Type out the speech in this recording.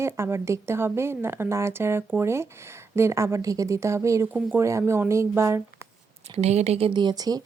আবার দেখতে হবে, নাড়াচাড়া করে দেন আবার ঢেকে দিতে হবে। এরকম করে আমি অনেকবার ঢেকে ঢেকে দিয়েছি।